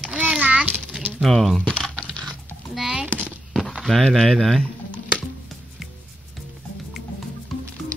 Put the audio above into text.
来。哦。来。来来来。